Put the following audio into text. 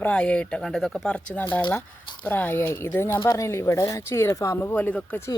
പ്രായമായിട്ട് കണ്ടതൊക്കെ പറിച്ച് നടാനുള്ള പ്രായമായി. ഇത് ഞാൻ പറഞ്ഞില്ലേ, ഇവിടെ ചീര ഫാം പോലെ ഇതൊക്കെ.